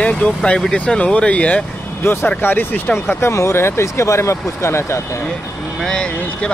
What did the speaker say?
जो प्राइवेटाइजेशन हो रही है, जो सरकारी सिस्टम खत्म हो रहे हैं, तो इसके बारे में आप कुछ कहना चाहते हैं? मैं इसके।